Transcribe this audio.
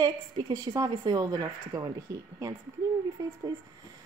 Because she's obviously old enough to go into heat. Handsome, can you move your face, please?